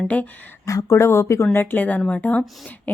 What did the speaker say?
అంటే నాకు కూడా ఓపిక ఉండట్లేదు అనమాట.